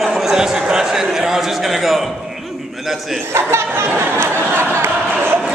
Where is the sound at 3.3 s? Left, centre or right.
Right.